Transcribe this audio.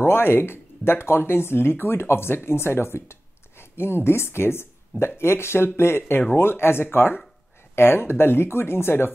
Raw egg that contains liquid object inside of it. In this case, the eggshell play a role as a car and the liquid inside of